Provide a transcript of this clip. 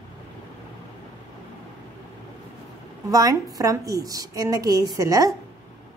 One from each എന്ന കേസിൽ.